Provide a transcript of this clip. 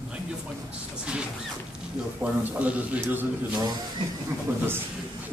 Nein, wir freuen uns, dass Sie hier sind. Wir freuen uns alle, dass wir hier sind, genau. Und das